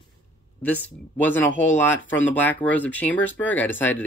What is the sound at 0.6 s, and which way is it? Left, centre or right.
Speech, centre.